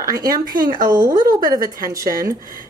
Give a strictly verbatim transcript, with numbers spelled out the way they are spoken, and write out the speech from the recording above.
I am paying a little bit of attention